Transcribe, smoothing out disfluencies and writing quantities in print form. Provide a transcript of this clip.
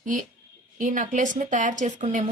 ఈ నెక్లెస్ని తయారు చేసుకునే.